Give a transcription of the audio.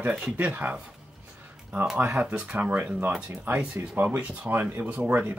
Actually did have. I had this camera in the 1980s, by which time it was already